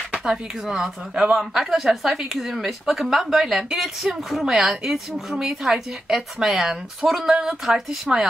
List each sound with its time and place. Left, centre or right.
0.1 s a woman's voice: centre